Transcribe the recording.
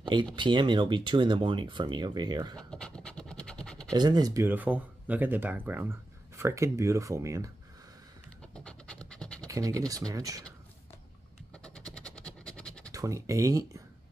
8 p.m. It'll be 2 in the morning for me over here. Isn't this beautiful? Look at the background. Freaking beautiful, man. Can I get a smash? 28.